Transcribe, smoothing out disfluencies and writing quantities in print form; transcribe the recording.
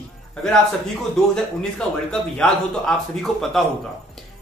अगर आप सभी को 2019 का वर्ल्ड कप याद हो तो आप सभी को पता होगा।